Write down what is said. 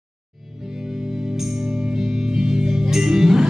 (no speech)